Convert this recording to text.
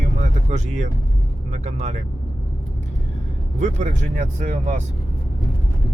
У мене також є на каналі. Випередження — це у нас.